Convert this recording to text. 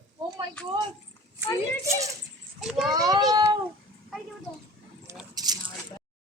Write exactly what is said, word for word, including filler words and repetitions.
Oh my God. Wow.